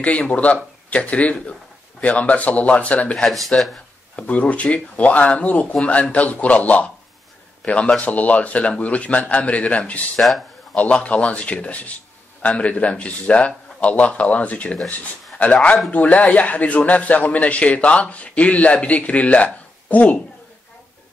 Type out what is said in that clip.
Qeyyim burada gətirir, Peyğəmbər sallallahu əleyhi və səlləm bir hədisdə buyurur ki: "Və amurukum an tazkurallah." Peyğəmbər sallallahu əleyhi və səlləm buyurur ki, mən əmr edirəm ki, sizə Allah Taalanı zikr edəsiniz. Əmr edirəm ki, sizə Allah Taalanı zikr edəsiniz. Əl-abdu la yahrizu nəfsəhu minəşşeytan illə bi zikrillah. Qul.